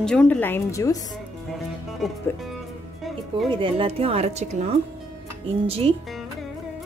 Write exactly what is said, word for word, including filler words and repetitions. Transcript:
கொஞ்சோண்டு Lime juice, உப்பு. இப்போது இது எல்லாத்தையும் அரைச்சிக்கலாம். இஞ்சி.